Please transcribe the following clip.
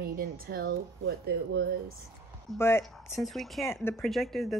You didn't tell what it was. But since we can't, the projector doesn't.